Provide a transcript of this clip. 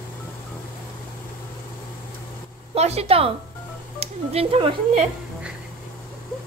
맛있다. 진짜 맛있네.